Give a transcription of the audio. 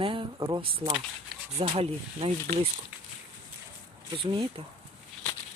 Не росла. Взагалі, навіть близько. Розумієте?